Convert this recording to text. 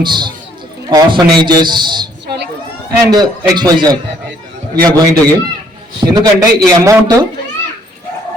Orphanages and XYZ we are going to give. ఎందుకంటే ఈ amount.